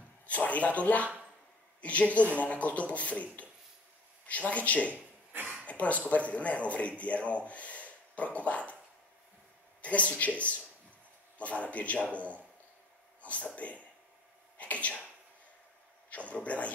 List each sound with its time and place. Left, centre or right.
0.3 s a man's voice: left
4.9 s a sound: right
5.7 s a man's voice: left
9.8 s a man's voice: left
16.1 s a man's voice: left